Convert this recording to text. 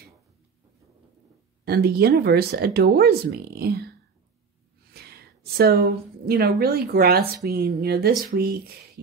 And the universe adores me. So, really grasping, this week,